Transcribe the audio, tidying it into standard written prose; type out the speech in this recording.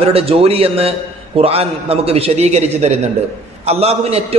അവരുടെ ജോലി എന്ന് ഖുർആൻ നമുക്ക് വിശദീകരിച്ചു തരുന്നുണ്ട്. അള്ളാഹുവിന് ഏറ്റവും